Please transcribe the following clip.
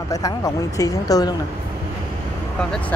Tay thắng còn nguyên si sáng tươi luôn nè. Con thích.